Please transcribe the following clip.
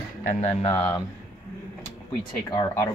And then we take our auto